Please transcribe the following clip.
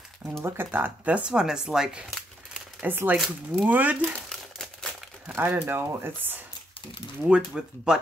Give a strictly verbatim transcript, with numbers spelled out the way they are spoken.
I mean, look at that. This one is like, it's like wood. I don't know. It's wood with